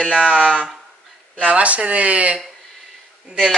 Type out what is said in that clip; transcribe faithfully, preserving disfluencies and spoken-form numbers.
La, la base de, de la